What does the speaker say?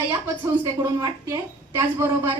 या पतसंस्थेकडून वाटते. त्याचबरोबर.